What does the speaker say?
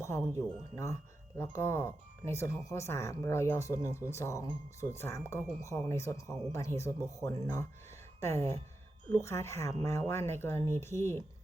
ครองอยู่เนาะแล้วก็ในส่วนของข้อ 3 รย0102 03 ก็คุ้มครองในส่วนของอุบัติเหตุส่วนบุคคลเนาะแต่ ลูกค้าถามมาว่าในกรณีที่